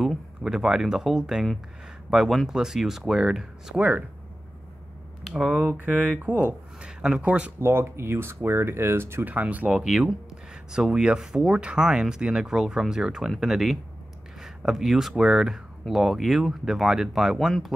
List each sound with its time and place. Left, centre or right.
0.4 s speech: centre
5.8 s speech: right
6.8 s speech: centre
7.6 s speech: right
9.2 s speech: right
9.8 s speech: centre